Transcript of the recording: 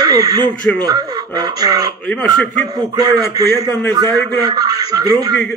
Odlučilo. Imaš ekipu u kojoj ako jedan ne zaigra, drugi.